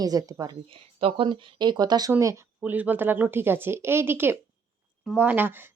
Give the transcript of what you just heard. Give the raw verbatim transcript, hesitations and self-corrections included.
যেতে পারবি। তখন এই কথা শুনে পুলিশ বলতে লাগলো, ঠিক আছে। এইদিকে ময়না।